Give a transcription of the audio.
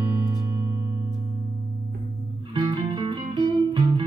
(no speech)